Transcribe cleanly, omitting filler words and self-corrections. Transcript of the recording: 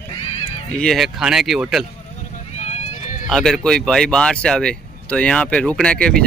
ये है खाने की होटल। अगर कोई भाई बाहर से आवे तो यहाँ पे रुकने के भी।